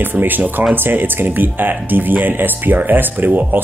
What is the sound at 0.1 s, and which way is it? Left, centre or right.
Speech, right.